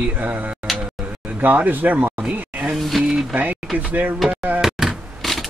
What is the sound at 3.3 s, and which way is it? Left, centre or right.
Speech, right.